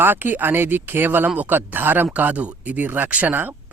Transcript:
రాఖీ అనేది కేవలం ఒక దారం కాదు, ఇది రక్షణ.